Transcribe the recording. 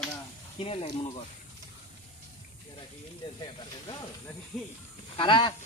কিনে লাই মনে কর। কারা?